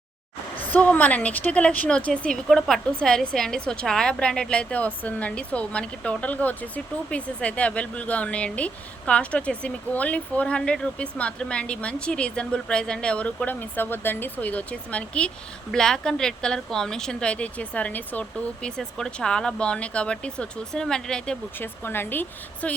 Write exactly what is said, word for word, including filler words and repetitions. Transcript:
So మన next collection వచ్చేసి ఇవి కూడా పట్టు శారీస్ అండి. సో ఛాయా బ్రాండెడ్లో అయితే వస్తుందండి. సో మనకి టోటల్గా వచ్చేసి టూ పీసెస్ అయితే అవైలబుల్గా ఉన్నాయండి. కాస్ట్ వచ్చేసి మీకు only four hundred rupees మాత్రమే అండి. మంచి రీజనబుల్ ప్రైస్ అండి, ఎవరు కూడా మిస్ అవ్వద్దండి. సో ఇది వచ్చేసి మనకి black and red colour కాంబినేషన్తో అయితే ఇచ్చేసారండి. So two pieces కూడా చాలా బాగున్నాయి కాబట్టి సో చూసిన వెంటనే అయితే బుక్ చేసుకోండి. సో.